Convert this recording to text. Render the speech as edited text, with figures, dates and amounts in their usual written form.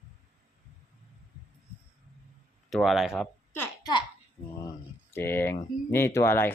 ตัวอะไรครับ แกะแกะ เก่งนี่ตัวอะไร